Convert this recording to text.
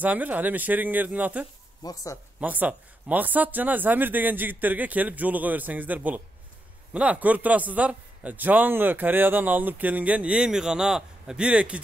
Замир, ал эми шеригиңердин аты? Максат. Максат. Максат жана Замир деген жигиттерге келип жолуга берсеңиздер болот. Мына көрүп турасыздар, жаңы Кореядан алынып келинген, эми гана 1-2.